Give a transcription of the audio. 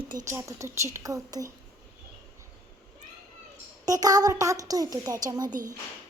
त्याची आता तो चिटकवतोय. ते का बरं टाकतोय तो त्याच्यामध्ये?